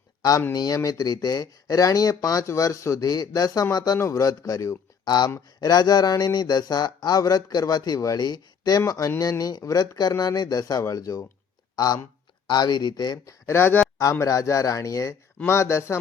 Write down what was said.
આમ નિયમિત રીતે રાણીએ 5 વર્ષ સુધી દશા માતાનું વ્રત કર્યું. આમ રાજા રાણીની દશા આ વ્રત કરવાથી વળી તેમ અન્યની વ્રત કરનારની દશા વળજો. આમ આવી રીતે રાજા રાણીએ મા દશા.